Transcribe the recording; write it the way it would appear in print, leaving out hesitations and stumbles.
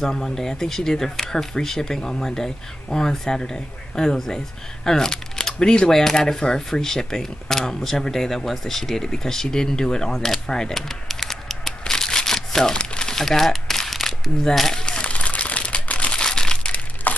On Monday. I think she did her free shipping on Monday or on Saturday. One of those days. I don't know. But either way, I got it for free shipping, whichever day that was that she did it, because she didn't do it on that Friday. So I got that.